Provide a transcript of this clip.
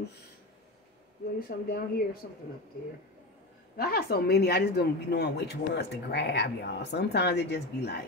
We gonna do something down here or something up there. I have so many, I just don't be knowing which ones to grab, y'all. Sometimes it just be like,